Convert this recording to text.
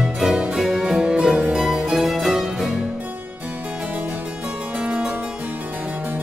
(no speech)